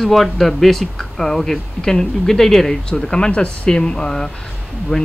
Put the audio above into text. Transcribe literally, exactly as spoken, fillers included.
Is what the basic, uh, okay, you can you get the idea, right? So the commands are same uh, when.